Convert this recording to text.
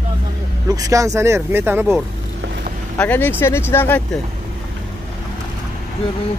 Lux konditsioner, metani bor. Aka, Nexia nechidan qaytdi?